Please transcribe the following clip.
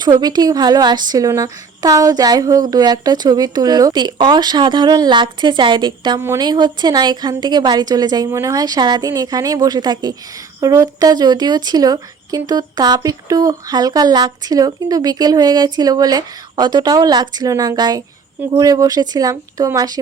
ছবি ঠিক ভালো আসছিল না, তাও যাই হোক দু একটা ছবি তুললো। অসাধারণ লাগছে চারিদিকটা, মনেই হচ্ছে না এখান থেকে বাড়ি চলে যাই, মনে হয় সারাদিন এখানেই বসে থাকি। রোদটা যদিও ছিল কিন্তু তাপ একটু হালকা লাগছিল, কিন্তু বিকেল হয়ে গেছিলো বলে অতটাও লাগছিল না গায়ে। ঘুরে বসেছিলাম তো মাসি।